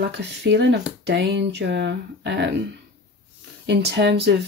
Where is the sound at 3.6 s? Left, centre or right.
Right.